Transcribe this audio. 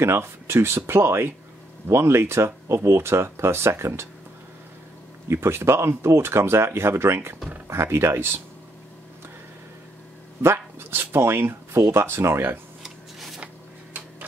Enough to supply 1 litre of water per second. You push the button, the water comes out, you have a drink, happy days. That's fine for that scenario.